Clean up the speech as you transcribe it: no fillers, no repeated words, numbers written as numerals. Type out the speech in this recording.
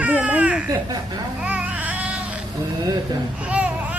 เออจ้ะ